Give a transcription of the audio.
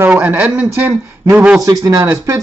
And Edmonton. Newbull 69 has Pittsburgh.